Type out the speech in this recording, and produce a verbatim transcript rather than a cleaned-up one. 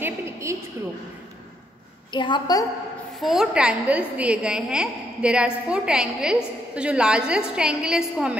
Shape in each group. यहाँ पर four triangles दिए गए हैं। There are four triangles. तो जो लार्जेस्ट ट्रायंगल है इसको हम।